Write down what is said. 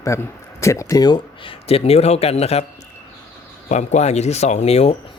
แบบ7 นิ้ว 7 นิ้วเท่ากันนะครับ ความกว้างอยู่ที่ 2 นิ้ว